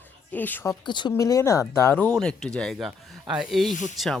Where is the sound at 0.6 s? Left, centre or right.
Left.